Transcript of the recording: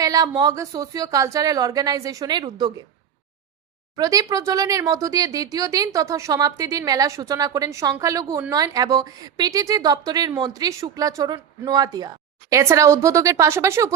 মেলা mug socio cultural অর্গানাইজেশনের উদ্যোগে। প্রদীপ প্রজ্বলনের মধ্য দিয়ে দ্বিতীয় দিন তথা সমাপ্তি দিন মেলার সূচনা করেন সংখ্যালঘু উন্নয়ন এবং পিটিজি দপ্তরের মন্ত্রী শুক্লাচরণ নোয়াতিয়া। এছাড়া উদ্বোধকের পাশাপাশি।